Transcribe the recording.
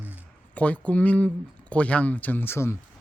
국민 고향 정선.